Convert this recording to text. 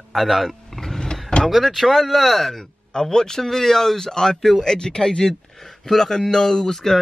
I don't. I'm going to try and learn. I've watched some videos, I feel educated, feel like I know what's going